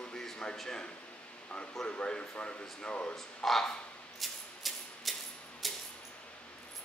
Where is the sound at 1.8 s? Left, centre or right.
Left.